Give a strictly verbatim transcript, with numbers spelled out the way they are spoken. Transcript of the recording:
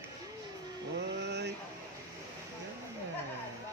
Uy. Yan.